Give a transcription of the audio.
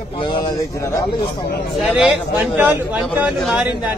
సరే, వంటోలు మారిందా?